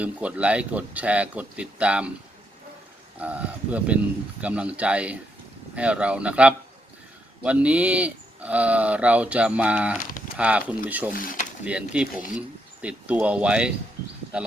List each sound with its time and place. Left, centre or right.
0.0 s speech: centre
3.2 s speech: centre
11.1 s speech: left
11.6 s speech: centre